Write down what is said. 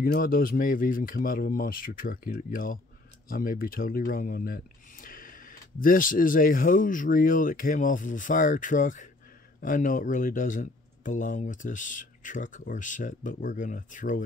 You know what? Those may have even come out of a monster truck, y'all. I may be totally wrong on that. This is a hose reel that came off of a fire truck. I know it really doesn't belong with this truck or set, but we're going to throw it.